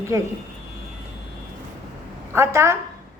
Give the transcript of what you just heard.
केली. आता.